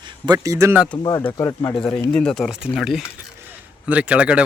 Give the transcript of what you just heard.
But ಇದನ್ನು ತುಂಬ decorate ಮಾಡಿದ್ದಾರೆ. ಹಿಂದಿಂದ ತೋರಿಸ್ತೀನಿ ನೋಡಿ. ಅಂದರೆ ಕೆಳಗಡೆ.